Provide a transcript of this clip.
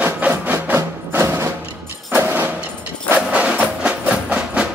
(no speech)